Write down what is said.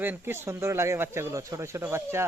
কি সুন্দর লাগে বাচ্চাগুলো, ছোট ছোট বাচ্চা।